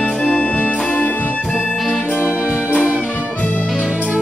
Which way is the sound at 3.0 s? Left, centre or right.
Left.